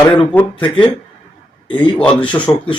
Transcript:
উপর থেকে এই অদৃশ্য শক্তি।